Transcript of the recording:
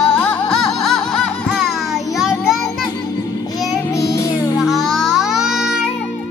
You're gonna hear me roar.